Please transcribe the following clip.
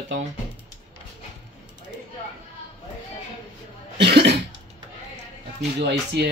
हूँ। अपनी जो आईसी है।